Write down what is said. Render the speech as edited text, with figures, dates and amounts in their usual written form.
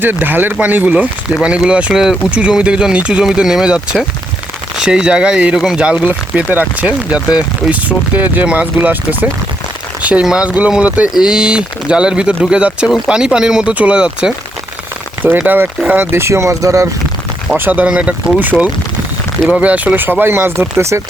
যে ঢালের পানিগুলো, যে পানিগুলো আসলে উঁচু জমি থেকে যখন নিচু জমিতে নেমে যাচ্ছে, সেই জায়গায় এইরকম জালগুলো পেতে রাখছে, যাতে ওই স্রোতে যে মাছগুলো আসতেছে সেই মাছগুলো মূলত এই জালের ভিতর ঢুকে যাচ্ছে এবং পানি পানির মতো চলে যাচ্ছে। তো এটাও একটা দেশীয় মাছ ধরার অসাধারণ একটা কৌশল। এভাবে আসলে সবাই মাছ ধরতেছে।